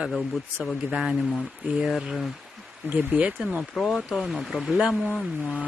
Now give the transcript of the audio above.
Galbūt savo gyvenimo ir gebėti nuo proto, nuo problemų, nuo